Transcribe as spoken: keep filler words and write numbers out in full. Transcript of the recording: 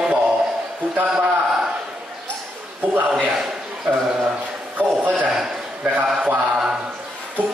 บอกทุกท่านว่า พวกเราเนี่ย เอ่อเข้าอกเข้าใจนะครับความ ทุก